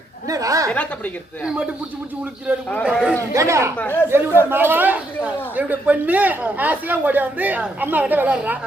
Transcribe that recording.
என்னடா? என்னத்த பிடிக்கிறது? நீ மட்டும் புடிச்சு புடிச்சு உழுக்கிற. ஏண்டா, என்னுடைய மாவா, என்னுடைய பொண்ணு ஆசையா ஓடி வந்து அம்மா கிட்ட விளையாடுறா.